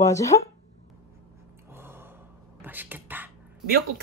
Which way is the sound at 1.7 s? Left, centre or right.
Centre.